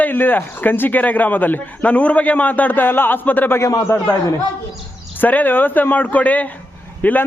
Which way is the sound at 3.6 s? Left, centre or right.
Left.